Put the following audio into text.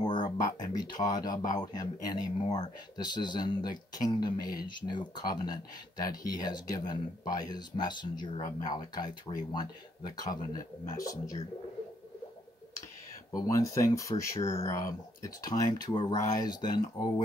About and be taught about him anymore. This is in the kingdom age new covenant that he has given by his messenger of Malachi 3:1, the covenant messenger. But one thing for sure, it's time to arise then, O